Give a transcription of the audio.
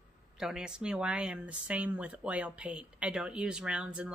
Don't ask me why, I'm the same with oil paint. I don't use rounds and